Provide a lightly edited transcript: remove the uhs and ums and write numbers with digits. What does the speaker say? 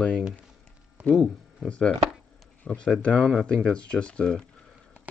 Playing. Ooh, what's that? Upside down? I think that's just a